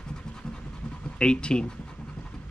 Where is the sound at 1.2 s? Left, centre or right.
Left.